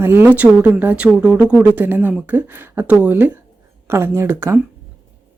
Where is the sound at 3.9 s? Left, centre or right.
Right.